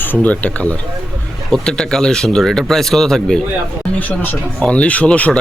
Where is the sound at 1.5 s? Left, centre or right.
Centre.